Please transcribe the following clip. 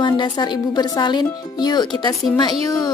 Dasar ibu bersalin? Yuk kita simak yuk.